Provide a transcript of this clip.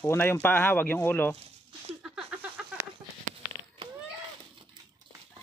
Una yung paa, wag yung ulo.